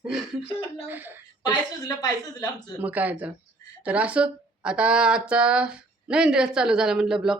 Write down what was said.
पाय सुजलं, पाय सुजलं आमचं. मग काय तर. तर असं आता आजचा नवीन दिवस चालू झाला म्हणलं ब्लॉग.